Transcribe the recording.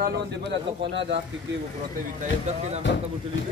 لوندې بله ته خونه د اخ کې پرته وي، دغه نمبر ته.